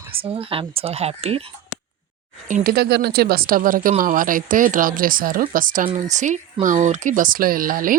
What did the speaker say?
So I'm so happy. ఇంటి దగ్గర నుంచి బస్ స్టాప్ వరకు మా వారైతే డ్రాప్ చేశారు. బస్ స్టాండ్ నుంచి మా ఊరికి బస్సులో వెళ్ళాలి.